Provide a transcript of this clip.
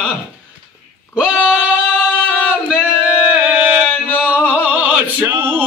Kome noću.